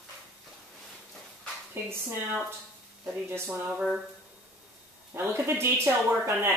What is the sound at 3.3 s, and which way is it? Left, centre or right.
Speech, right.